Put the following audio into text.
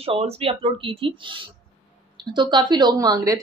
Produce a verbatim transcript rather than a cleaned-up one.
Shawls भी upload की थी तो काफ़ी लोग मांग रहे थे।